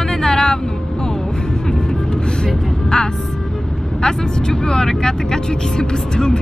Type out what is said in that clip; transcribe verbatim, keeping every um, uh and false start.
Не наравно. О. Аз. Аз съм си чупила ръката, качвайки се по стълбите.